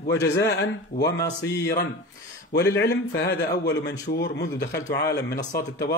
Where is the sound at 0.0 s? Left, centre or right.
Left.